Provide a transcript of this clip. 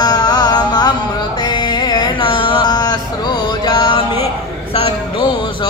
अमृतेन सृजामि सग्नुषो।